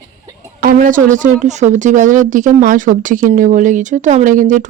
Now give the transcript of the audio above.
আমরা চলেছি একটু সবজি বাজারের দিকে, মা সবজি কিনবে বলে কিছু, তো আমরা এখান থেকে।